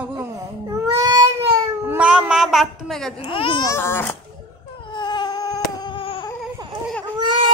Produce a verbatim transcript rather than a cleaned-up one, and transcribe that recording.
মা মা বাথরুমে গেছে, তুমি ঘুমাও।